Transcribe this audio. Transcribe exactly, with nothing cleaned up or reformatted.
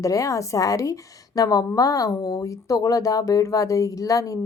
ಆ ಸ್ಯಾರಿ ನಮ್ಮಮ್ಮ ಇದು ತೊಗೊಳ್ಳೋದಾ ಬೇಡವಾ, ಅದು ಇಲ್ಲ ನೀನು.